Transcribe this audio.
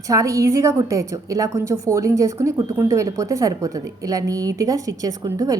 చాలా ఈజీగా కుట్టేయచ్చు. ఇలా కొంచెం ఫోల్డింగ్ చేసుకుని కుట్టుకుంటూ వెళ్ళిపోతే సరిపోతుంది. ఇలా నీట్గా స్టిచ్ చేసుకుంటూ.